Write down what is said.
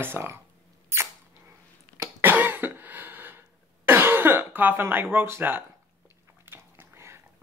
That's all. Coughing like roach nut.